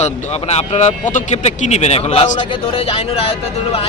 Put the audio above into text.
আপনারা পদক্ষেপটা কি নেবেন এখন লাস্ট? আমরা ওনাকে ধরে আইনের আয়ত্তে তুলব।